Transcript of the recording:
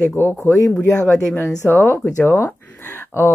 되고 거의 무료화가 되면서, 그죠?